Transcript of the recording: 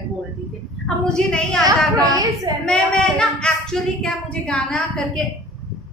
गोल्डी के। अब मुझे नहीं आता मैं ना एक्चुअली क्या, मुझे गाना करके।